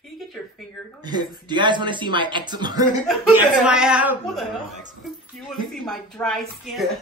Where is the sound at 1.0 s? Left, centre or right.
Centre.